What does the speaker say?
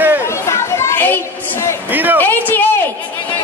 8 88.